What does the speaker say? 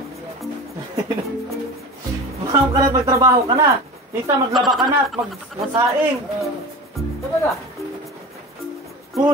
Ma'am ka na at magtrabaho ka na. Tita, maglaba ka na at magsaing. Talaga.